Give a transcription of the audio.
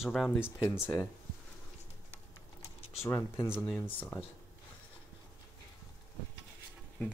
Around these pins here, just around the pins on the inside.